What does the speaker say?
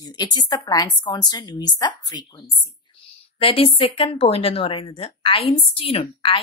H is the Planck's constant, nu is the frequency. That is second point എന്ന് പറയുന്നത് Einstein ഉണ്ട്.